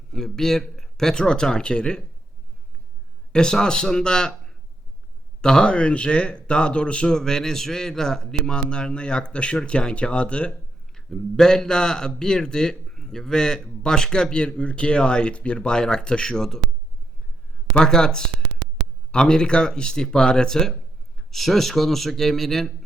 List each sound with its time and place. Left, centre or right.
0.1 s a man's voice: centre
3.3 s a man's voice: centre
7.1 s speech: centre
10.9 s a man's voice: centre
17.7 s a man's voice: centre
21.2 s speech: centre